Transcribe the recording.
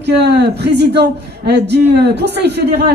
Président du Conseil fédéral.